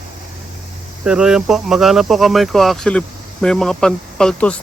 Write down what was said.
Pero yan po, magana po kamay ko. Actually, may mga paltos.